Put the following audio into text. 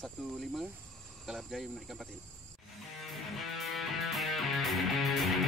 15 telah berjaya menaikkan patin.